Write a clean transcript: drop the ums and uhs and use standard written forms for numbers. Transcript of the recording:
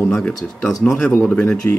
Nuggets. It does not have a lot of energy.